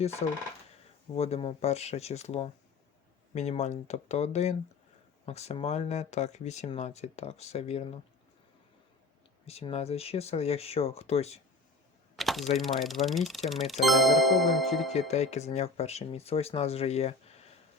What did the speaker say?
Чисел. Вводимо перше число мінімальне, тобто 1, максимальне, так, 18, так, все вірно. 18 чисел. Якщо хтось займає два місця, ми це не зараховуємо, тільки те, яке зайняв перше місце. Ось у нас вже є.